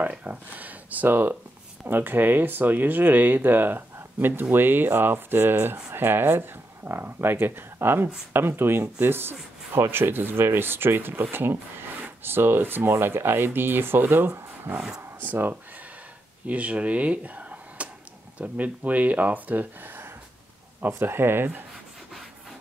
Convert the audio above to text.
Right. So usually the midway of the head, like I'm doing this portrait is very straight looking, so it's more like ID photo. So usually the midway of the head.